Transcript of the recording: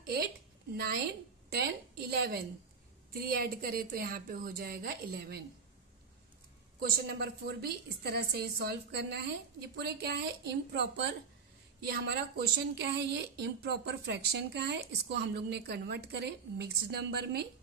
8 9 10 11, 3 add करें तो यहाँ पे हो जाएगा 11। क्वेश्चन नंबर 4 भी इस तरह से ही सॉल्व करना है। ये पूरे क्या है, इम्प्रॉपर, ये हमारा क्वेश्चन क्या है, ये इम्प्रॉपर फ्रैक्शन का है। इसको हम लोग ने कन्वर्ट करें मिक्स्ड नंबर में।